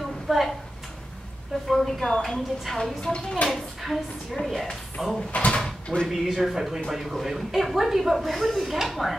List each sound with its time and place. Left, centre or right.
0.0 s a sound: centre
1.7 s speech: centre
3.8 s speech: centre
5.3 s speech: left
5.6 s speech: left
6.0 s speech: centre